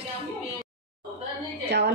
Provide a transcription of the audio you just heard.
चावल।